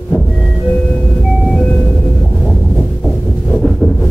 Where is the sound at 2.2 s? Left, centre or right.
Centre.